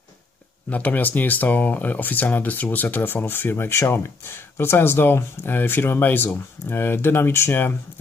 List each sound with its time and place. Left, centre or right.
0.7 s speech: left